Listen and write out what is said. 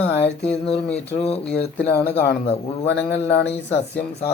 1200 metre ഉയരത്തിലാണ് കാണുന്നത്. ഉൾവനങ്ങളിലാണ് ഈ സസ്യം.